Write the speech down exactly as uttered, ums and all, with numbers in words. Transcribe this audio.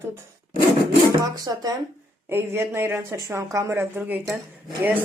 Tu na maksa ten. I w jednej ręce trzymam kamerę, w drugiej ten. Jest.